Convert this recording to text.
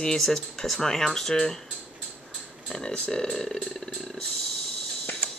It says Smarthamster, and it says.